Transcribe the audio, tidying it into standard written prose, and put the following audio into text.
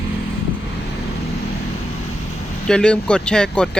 อย่าลืมกดแชร์กดก